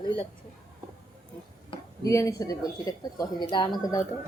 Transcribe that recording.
ভালোই লাগছে। বিরিয়ানির সাথে বলছি, দেখতো কফি দা আমাকে দাও তো।